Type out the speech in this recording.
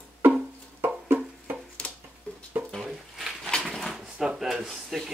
The stuff that is sticking.